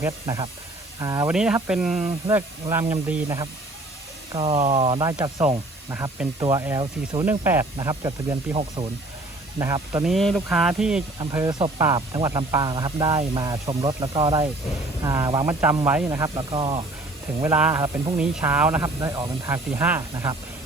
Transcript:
เพชรนะครับ วันนี้นะครับเป็นเลิกรามยำดีนะครับ ก็ได้จัดส่งนะครับเป็นตัว L4018 นะครับจดทะเบียนปี 60 นะครับตอนนี้ลูกค้าที่อำเภอสบปราบจังหวัดลำปางนะครับ ได้มาชมรถแล้วก็ได้ วางมัดจำไว้นะครับ แล้วก็ถึงเวลาเป็นพรุ่งนี้เช้านะครับ ได้ออกเดินทางตี 5นะครับ